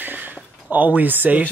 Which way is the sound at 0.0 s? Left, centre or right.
Right.